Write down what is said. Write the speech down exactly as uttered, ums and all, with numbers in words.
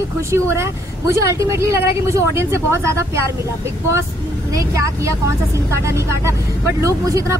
खुशी हो रहा है। मुझे अल्टीमेटली लग रहा है कि मुझे ऑडियंस से बहुत ज्यादा प्यार मिला। बिग बॉस ने क्या किया, कौन सा सीन काटा नहीं काटा, बट लोग मुझे इतना।